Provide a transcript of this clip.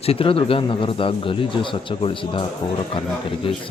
ಚಿತ್ರದುರ್ಗ ನಗರದ ಗಲೀಜು ಸ್ವಚ್ಛಗೊಳಿಸಿದ ಪೌರ ಕಾರ್ಮಿಕರಿಗೆ.